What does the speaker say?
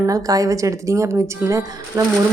நாள் காய வச்சு எடுத்துட்டீங்க அப்படின்னு வச்சுக்கோங்களேன், நல்லா மொறு.